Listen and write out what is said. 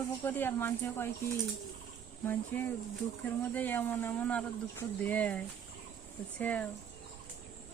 করি আর মানুষে কয় কি, মানুষের দুঃখের মধ্যে এমন এমন আরো দুঃখ দেয়, বুঝছে?